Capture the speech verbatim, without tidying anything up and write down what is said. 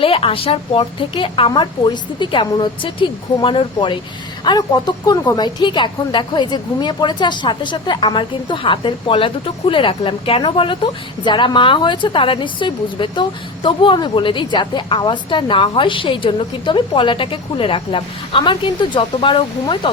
আসার পর থেকে আমার পরিস্থিতি কেমন হচ্ছে ঠিক ঘুমানোর পরে আর কতক্ষণ ঘুমাই। ঠিক এখন দেখো এই যে ঘুমিয়ে পড়েছে, আর সাথে সাথে আমার কিন্তু হাতের পলা দুটো খুলে রাখলাম। কেন বলো তো? যারা মা হয়েছে তারা নিশ্চয়ই বুঝবে, তো তবুও আমি বলে দিই যাতে আওয়াজটা না হয় সেই জন্য কিন্তু আমি পলাটাকে খুলে রাখলাম। আমার কিন্তু যতবারও ঘুমোয়।